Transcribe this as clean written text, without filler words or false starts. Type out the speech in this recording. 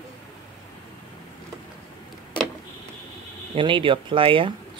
You need your plier.